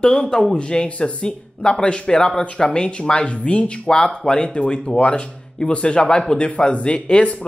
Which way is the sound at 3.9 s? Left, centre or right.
Centre.